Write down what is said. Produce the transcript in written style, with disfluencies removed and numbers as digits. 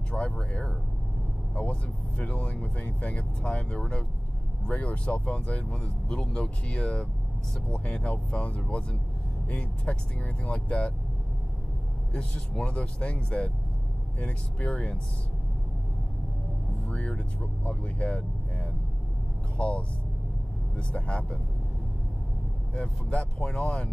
Driver error. I wasn't fiddling with anything at the time. There were no regular cell phones. I had one of those little Nokia simple handheld phones. There wasn't any texting or anything like that. It's just one of those things that inexperience reared its ugly head and caused this to happen. And from that point on,